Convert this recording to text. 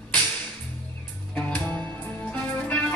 (no speech)